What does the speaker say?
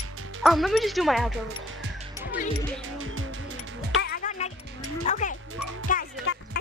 Let me just do my outro. I got negative. Okay, guys.